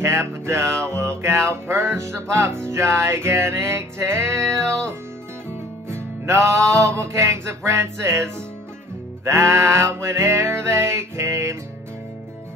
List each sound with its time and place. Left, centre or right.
0.0 s music: right
9.3 s music: right